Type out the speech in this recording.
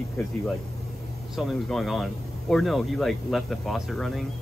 Because he like, something was going on. Or no, he like left the faucet running.